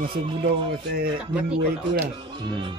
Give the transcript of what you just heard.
Masuk mulo seminggu itu lah.